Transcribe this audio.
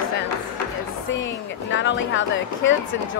Sense is seeing not only how the kids enjoy.